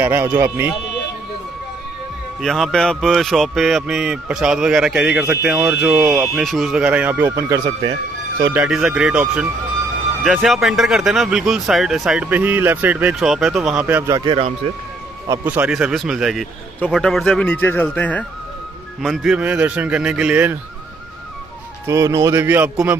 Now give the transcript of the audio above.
जो अपनी यहाँ पे आप शॉप पे अपनी प्रसाद वगैरह कैरी कर सकते हैं और जो अपने शूज़ वगैरह यहाँ पे ओपन कर सकते हैं। So that is a great option. जैसे आप एंटर करते हैं ना, बिल्कुल साइड पे ही लेफ्ट साइड पे एक शॉप है, तो वहाँ पे आप जाके आराम से आपको सारी सर्विस मिल जाएगी। तो फटाफट से अभी नीचे चलते हैं मंदिर में दर्शन करने के लिए। तो नौ देवी आपको मैं।